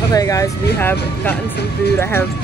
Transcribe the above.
Okay guys, we have gotten some food. I have